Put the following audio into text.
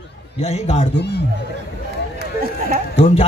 यही गाड़ दूं मैं। तुम।